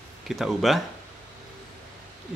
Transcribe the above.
Kita ubah.